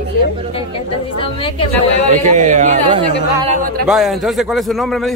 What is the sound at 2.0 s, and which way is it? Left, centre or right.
A man's voice, right.